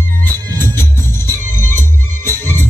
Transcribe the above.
(no speech)